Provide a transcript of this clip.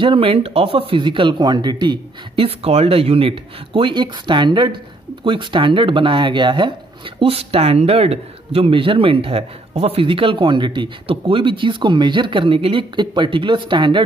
Measurement of a physical quantity is called a unit. कोई एक standard बनाया गया है, उस स्टैंडर्ड जो मेजरमेंट है of a physical quantity, तो कोई भी चीज को मेजर करने के लिए एक पर्टिकुलर स्टैंडर्ड।